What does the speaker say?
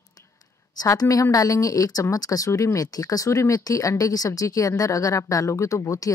साथ में हम डालेंगे 1 चम्मच कसूरी मेथी। कसूरी मेथी अंडे की सब्जी के अंदर अगर आप डालोगे तो बहुत ही